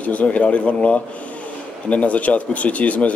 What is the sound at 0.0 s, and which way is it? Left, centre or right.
Speech, left.